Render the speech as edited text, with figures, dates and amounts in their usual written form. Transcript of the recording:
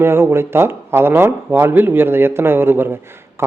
உழைத்தார், அதனால் வாழ்வில் உயர்ந்த. எத்தனை வருது பாருங்க.